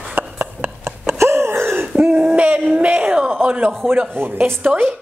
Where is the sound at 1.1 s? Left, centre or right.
Right.